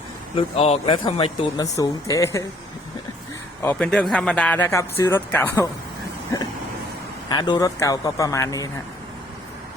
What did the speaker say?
หลุดออกแล้วทำไมตูดมันสูงเท ออกเป็นเรื่องธรรมดานะครับ ซื้อรถเก่า หาดูรถเก่าก็ประมาณนี้นะฮะ